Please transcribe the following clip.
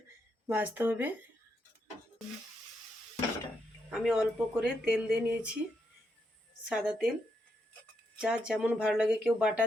ভাজতে হবে। আমি অল্প করে তেল দিয়ে নিয়েছি, সাদা তেল। যার যেমন ভালো লাগে, কেউ বাটার।